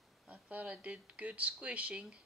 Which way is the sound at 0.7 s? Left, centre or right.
Centre.